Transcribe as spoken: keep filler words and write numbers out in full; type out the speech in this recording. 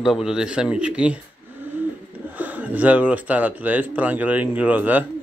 Dowód do tej samiczki. Z Eurostara tutaj jest, Prangeringroze.